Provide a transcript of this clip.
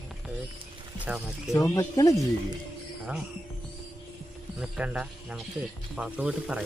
അത് ചുമക്കണ ചുമക്കണ ജീവി. ആ, നിക്കണ്ട, നമുക്ക് പുറത്ത് പോയിട്ട് പറയാം.